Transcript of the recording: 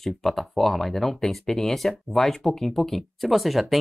Tipo de plataforma, ainda não tem experiência, vai de pouquinho em pouquinho. Se você já tem